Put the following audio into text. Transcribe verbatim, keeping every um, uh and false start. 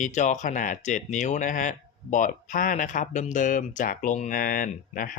มีจอขนาด เจ็ด นิ้วนะฮะเบาะผ้านะครับเดิมๆจากโรงงานนะ